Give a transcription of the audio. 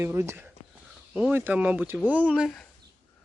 Вроде. Ой, там, мабуть, волны.